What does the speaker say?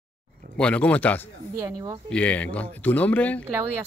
Bueno, ¿cómo estás? Bien, ¿y vos? Bien. ¿Tu nombre? Claudia.